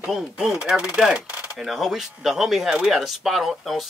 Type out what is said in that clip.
Boom, boom, every day. And the homie had, we had a spot on